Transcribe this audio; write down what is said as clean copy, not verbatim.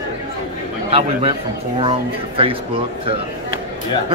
How we went from forums to Facebook to... Yeah.